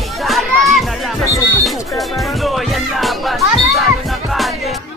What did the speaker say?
Mahina lang ang sumusuko. Tuloy ang laban, sundalo ng kalye.